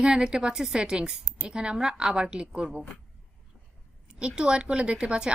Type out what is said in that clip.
এখানে দেখতে পাচ্ছি সেটিংস, এখানে আমরা আবার ক্লিক করব। একটু ওয়েট করলে দেখতে পাচ্ছি।